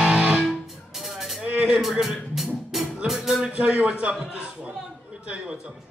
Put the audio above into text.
All right, hey, we're gonna let me tell you what's up with this one. Let me tell you what's up with